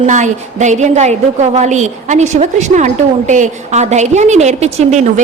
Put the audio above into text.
ఉన్నాయి, ధైర్యంగా ఎదుర్కోవాలి అని శివకృష్ణ అంటూ ఉంటే ఆ ధైర్యాన్ని నేర్పించింది నువ్వే.